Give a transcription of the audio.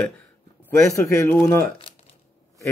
Questo che è l'1.